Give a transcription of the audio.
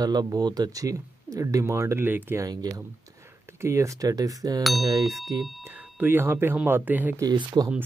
बहुत अच्छी डिमांड लेके आएंगे हम। ठीक है, ये स्टेटस है इसकी। तो यहाँ पे हम आते हैं कि इसको हम।